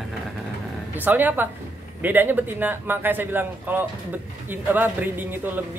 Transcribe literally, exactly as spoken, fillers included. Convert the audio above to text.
Misalnya apa? Bedanya betina, makanya saya bilang kalau bet- in- apa breeding itu lebih.